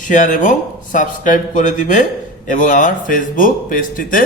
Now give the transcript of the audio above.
Share এবং subscribe করে দিবে এবং আমার ফেসবুক পেজটিতে।